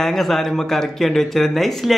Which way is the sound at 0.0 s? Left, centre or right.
Centre.